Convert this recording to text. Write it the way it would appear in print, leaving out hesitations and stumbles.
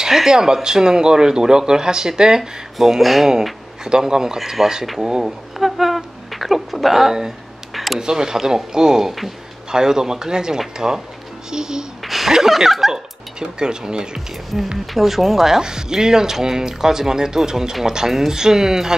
최대한 맞추는 거를 노력을 하시되 너무 부담감은 갖지 마시고. 그렇구나. 네. 눈썹을 다듬었고 바이오더마 클렌징 워터 히히 사용해서 피부결을 정리해줄게요. 이거 좋은가요? 1년 전까지만 해도 저는 정말 단순한